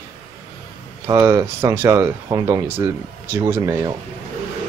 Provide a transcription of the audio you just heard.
它的上下的晃动也是几乎是没有。